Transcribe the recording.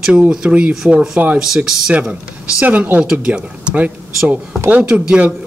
2, 3, 4, 5, 6, 7. 7 altogether, right? So altogether,